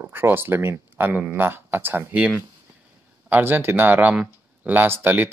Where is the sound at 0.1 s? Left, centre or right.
Right.